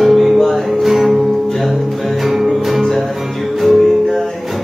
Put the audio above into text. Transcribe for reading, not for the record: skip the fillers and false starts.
ไม่ไหว ยังไม่รู้จะอยู่ยังไง